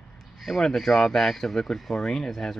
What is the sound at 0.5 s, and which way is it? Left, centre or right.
Speech, centre.